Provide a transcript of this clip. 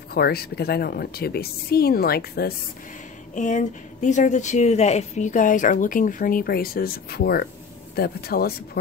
Of course, because I don't want to be seen like this. And these are the two that if you guys are looking for knee braces for the patella support.